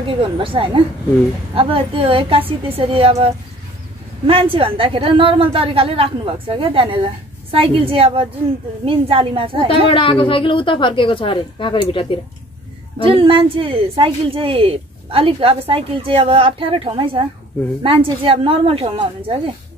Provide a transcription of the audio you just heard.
हुनुपर्छ होइन। अब त्यो 81 त्यसरी अब मान्छे भन्दाखेरि नर्मल तरिकाले राख्नु भएको छ क्या त्यहाँनिर। साइकल चाहिँ अब जुन मेन जालीमा छ, उताबाट आएको साइकल उता फर्केको छ अरे काँक्रेभिट्टातिर। जुन मान्छे साइकल चाहिँ अलिक अब साइकल चाहिँ अब अप्ठ्यारो ठाउँमै छ, मान्छे चाहिँ अब नर्मल ठाउँमा हुनुहुन्छ कि।